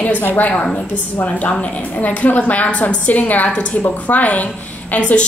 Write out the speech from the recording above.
And it was my right arm, like this is what I'm dominant in. And I couldn't lift my arm, so I'm sitting there at the table crying. And so